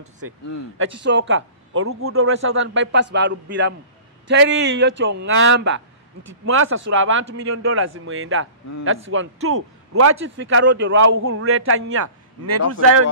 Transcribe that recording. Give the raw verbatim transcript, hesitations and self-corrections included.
To say. Mm. Ekisooka, oluguudo lwa Southern Bypass balubbiramu. Teriiyo kyoŋŋamba nti mwasasula abantu million dollars mwenda. Mm. That's one. Two, lwaki Thika Road olwa Uhuru luleeta nnya ne luzaayo?